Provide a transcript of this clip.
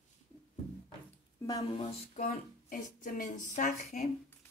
Vamos con este mensaje.